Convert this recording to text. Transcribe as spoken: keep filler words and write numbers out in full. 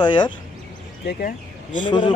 यार। ये क्या है? सुजुकी।